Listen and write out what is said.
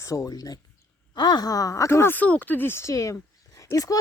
Сольник. Ага, а квасок тоді з чим? Із.